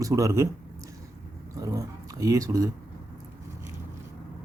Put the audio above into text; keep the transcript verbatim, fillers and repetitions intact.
சூடாக இருக்குது பாருங்க, கையே சுடுது.